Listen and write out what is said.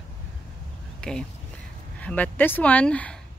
Okay, but this one,